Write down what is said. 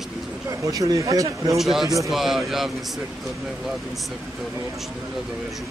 Hoće li HEP preuzeti dio Kućanstva, javni sektor, nevladin sektor, općine, gradove,